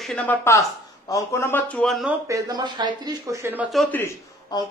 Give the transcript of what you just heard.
Question number 5, অঙ্ক number 54, page number 37, question number 34। অঙ্ক।